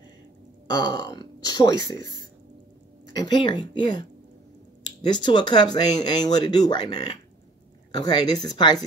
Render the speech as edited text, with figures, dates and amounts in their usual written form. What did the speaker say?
Choices and pairing. Yeah. This Two of Cups ain't what to do right now. Okay, this is Pisces.